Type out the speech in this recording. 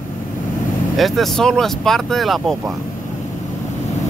Este solo es parte de la popa.